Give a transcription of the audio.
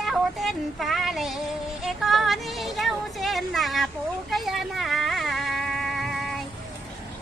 Hoten pale, koni yau sen na pu kaya nai.